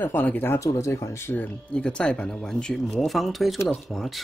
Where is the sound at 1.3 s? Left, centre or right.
Left.